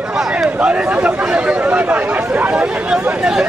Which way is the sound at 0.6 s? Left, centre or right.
Centre.